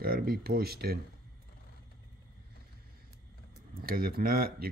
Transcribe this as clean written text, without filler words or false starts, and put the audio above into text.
Got to be pushed in. Because if not, you're